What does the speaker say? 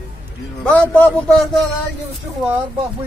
Mən bax bu Bərdəyə yığışıqlar, bax bu.